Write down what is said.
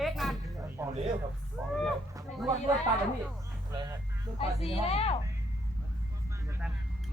ลวดตัดเหรอพี่ ไอซีแล้ว